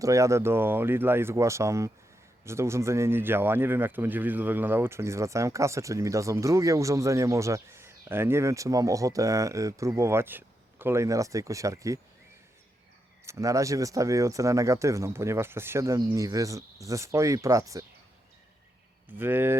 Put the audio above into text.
Jutro jadę do Lidla i zgłaszam, że to urządzenie nie działa. Nie wiem, jak to będzie w Lidlu wyglądało, czy oni zwracają kasę, czy oni mi dadzą drugie urządzenie może. Nie wiem, czy mam ochotę próbować kolejny raz tej kosiarki. Na razie wystawię jej ocenę negatywną, ponieważ przez 7 dni ze swojej pracy.